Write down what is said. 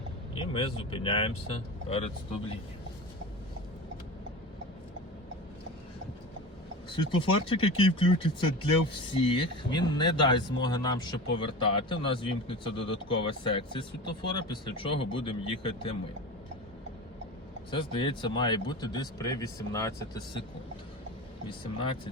І ми зупиняємося перед стоп-лінією. Світлофорчик, який включиться для всіх, він не дасть змоги нам ще повертати. У нас вімкнеться додаткова секція світлофора, після чого будемо їхати ми. Це, здається, має бути десь при 18 секунд. 18.